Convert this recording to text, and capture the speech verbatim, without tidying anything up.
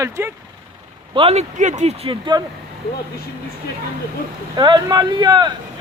Gelecek. Balık yetişir. Ulan dişin düşecek şimdi dur. Elmalı'ya.